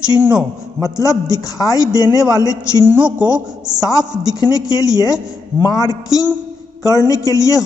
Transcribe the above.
चिन्हों मतलब दिखाई देने वाले चिन्हों को साफ दिखने के लिए मार्किंग करने के लिए।